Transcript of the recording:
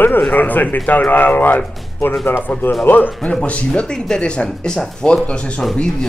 Bueno, no los he invitado y no ahora va a ponerte la foto de la boda. Bueno, pues si no te interesan esas fotos, esos vídeos,